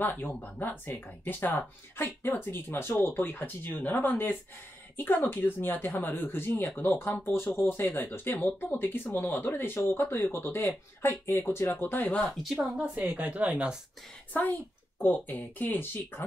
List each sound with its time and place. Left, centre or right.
0.0 s speech: left
12.4 s speech: centre
12.8 s speech: centre
14.3 s speech: left